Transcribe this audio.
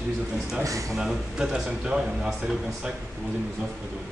Utilise OpenStack, donc on a notre data center et on a installé OpenStack pour proposer nos offres de.